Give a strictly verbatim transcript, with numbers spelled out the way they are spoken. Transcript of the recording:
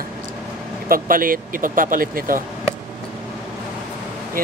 ipagpalit, ipagpapalit nito.